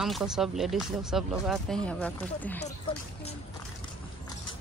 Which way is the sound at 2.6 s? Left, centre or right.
Centre.